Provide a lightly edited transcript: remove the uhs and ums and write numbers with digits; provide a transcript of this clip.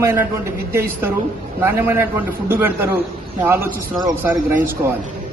నాణ్యమైనటువంటి విద్య ఇస్తారు, నాణ్యమైనటువంటి ఫుడ్ పెడతారు అని ఆలోచిస్తున్నారు. ఒకసారి గ్రహించుకోవాలి.